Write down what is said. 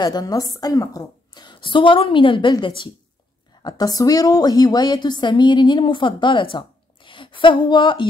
هذا النص المقروء. صور من البلدة. التصوير هواية سمير المفضلة، فهو.